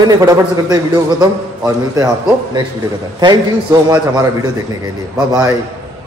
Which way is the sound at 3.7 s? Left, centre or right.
Centre.